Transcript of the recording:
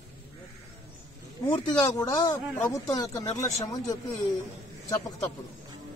పూర్తిగా కూడా ప్రభుత్వం యొక్క నిర్లక్ష్యం అని చెప్పక తప్పదు.